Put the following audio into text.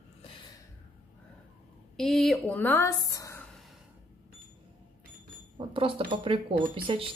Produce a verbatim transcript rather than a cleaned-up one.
И у нас вот просто по приколу пятьдесят четыре.